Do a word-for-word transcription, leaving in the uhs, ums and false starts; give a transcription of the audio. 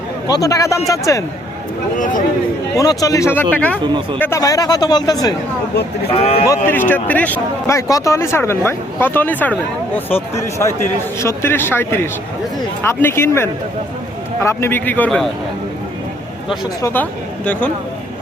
কত টাকা দাম চাচ্ছেন? উনচল্লিশ হাজার টাকা। ক্রেতা ভাইরা কত বলতেছে? বত্রিশ তেত্রিশ। ভাই কত হলে ছাড়বেন? ভাই কত হলে ছাড়বেন? ও ছত্রিশ সাঁত্রিশ। ছত্রিশ সাঁত্রিশ। আপনি কিনবেন আর আপনি বিক্রি করবেন। দর্শক শ্রোতা দেখুন।